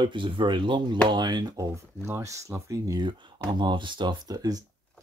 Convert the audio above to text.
Is a very long line of nice, lovely new Armada stuff that is